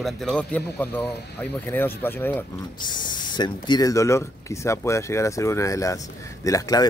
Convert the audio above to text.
Durante los dos tiempos cuando habíamos generado situaciones de gol. Sentir el dolor quizá pueda llegar a ser una de las claves.